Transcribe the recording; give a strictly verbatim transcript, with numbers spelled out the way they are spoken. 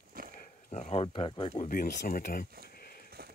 Not hard packed like it would be in the summertime.